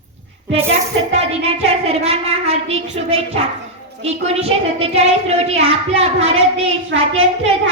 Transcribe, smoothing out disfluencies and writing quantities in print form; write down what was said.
प्रजासत्ताक दिनाच्या सर्वांना हार्दिक शुभेच्छा. 1947 रोजी आपला भारत देश स्वातंत्र्य.